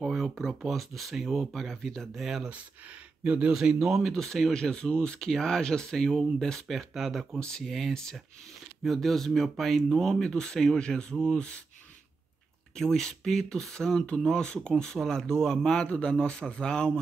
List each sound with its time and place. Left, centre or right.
0.1 s speech: centre
2.1 s speech: centre
3.3 s speech: right
3.5 s speech: centre
4.0 s speech: centre
7.0 s speech: centre
7.3 s speech: centre
7.6 s speech: centre
7.9 s speech: centre
8.8 s speech: centre
11.3 s speech: left
12.7 s speech: centre